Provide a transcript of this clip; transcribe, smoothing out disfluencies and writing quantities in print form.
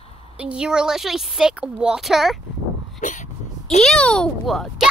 You were literally sick water. Ew! Get